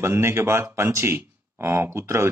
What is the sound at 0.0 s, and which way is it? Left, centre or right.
A man's voice, right.